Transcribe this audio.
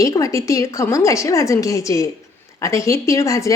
एक वाटी तीळ खमंग असे भाजून घ्यायचे. आता हे तीळ भाजल्या.